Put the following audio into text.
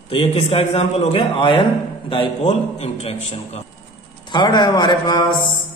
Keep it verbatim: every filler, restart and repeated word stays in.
तो ये किसका एग्जाम्पल हो गया? Ion dipole interaction का। थर्ड है हमारे पास।